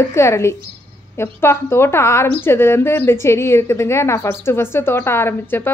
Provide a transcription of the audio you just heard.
அடுக்கு அரளி. எப்பா தோட்டம் ஆரம்பித்ததுலேருந்து இந்த செடி இருக்குதுங்க. நான் ஃபஸ்ட்டு தோட்டம் ஆரம்பித்தப்ப.